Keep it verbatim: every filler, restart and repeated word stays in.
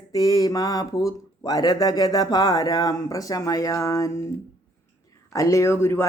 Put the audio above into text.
മാ ഭൂത് വരദഗതഭാരാം പ്രശമയാൻ. അല്ലയോ ഗുരുവാ.